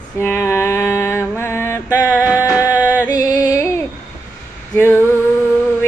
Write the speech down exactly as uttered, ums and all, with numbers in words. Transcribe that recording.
શ્યામ તારી જુએ.